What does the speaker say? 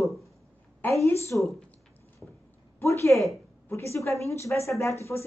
É isso. Por quê? Porque se o caminho tivesse aberto e fosse